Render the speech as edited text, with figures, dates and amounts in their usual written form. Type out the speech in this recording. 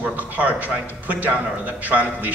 Work hard trying to put down our electronic leash.